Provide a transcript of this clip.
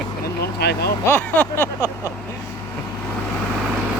นั่นน้องชายเขา อ๋อ